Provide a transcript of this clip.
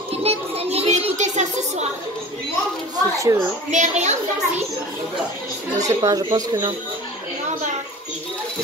Je vais écouter ça ce soir. Si tu veux. Mais rien aussi. Je sais pas, je pense que non. Non, bah.